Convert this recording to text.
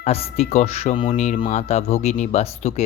আস্তিকস্য মুনির মাতা ভগিনী বাস্তুকে।